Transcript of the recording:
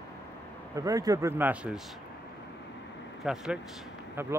They're very good with masses. Catholics have